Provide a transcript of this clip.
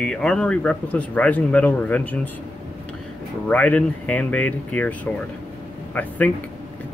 The Armory Replicas Rising Metal Revengeance Raiden Handmade Gear Sword. I think